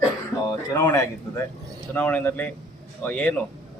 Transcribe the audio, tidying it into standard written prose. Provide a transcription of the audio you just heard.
ಚುನಾವಣೆ ಆಗಿರ್ತದೆ. ಚುನಾವಣೆಯಲ್ಲಿ ಏನು